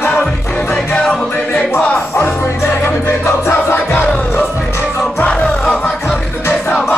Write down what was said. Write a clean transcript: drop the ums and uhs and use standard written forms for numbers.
How many kids they got, I'ma lean that guap. On the screen, that got me bent no tops, I got her. Go spend X on Prada. My colleague the next time.